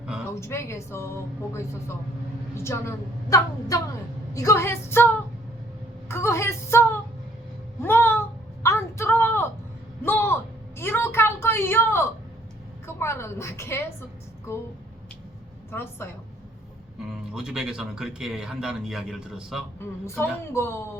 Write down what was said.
우즈벡에서 보고 있어서 이제는 땅땅 이거 했어? 그거 했어? 뭐 안 들어? 너 이렇게 할 거요? 그 말을 나 계속 듣고 들었어요. 우즈벡에서는 그렇게 한다는 이야기를 들었어. 선거.